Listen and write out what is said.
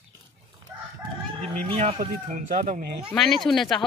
ꯁꯤꯗꯤ ꯃꯤꯃꯤ ꯍꯥꯞꯄꯗꯤ ꯊꯨꯅ ꯆꯥꯗꯧꯅꯦ꯫ ꯃꯥꯅꯦ, ꯊꯨꯅ ꯆꯥꯍꯧ꯫